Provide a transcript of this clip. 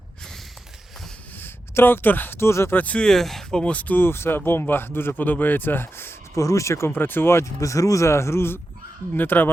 Трактор теж працює по мосту, все бомба, дуже подобається з погрузчиком працювати без груза, груз не треба.